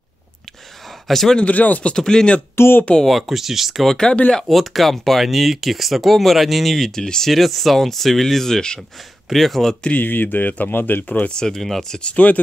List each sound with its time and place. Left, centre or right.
1.0 s speech: centre
1.4 s speech: left
2.0 s speech: centre
2.5 s speech: left
3.1 s speech: centre
3.8 s speech: centre
4.5 s speech: centre
7.0 s speech: centre
7.3 s speech: centre
9.3 s speech: centre
10.0 s speech: left
11.2 s speech: centre
11.6 s speech: centre
12.0 s speech: left